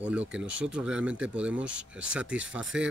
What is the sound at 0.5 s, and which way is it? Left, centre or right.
Speech, right.